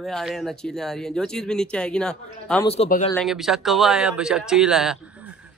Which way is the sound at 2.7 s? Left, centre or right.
Left.